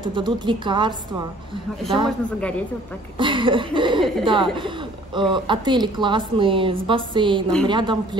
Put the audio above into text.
Дадут лекарства. Еще можно загореть вот так. Да. Отели классные, с бассейном, рядом пляж.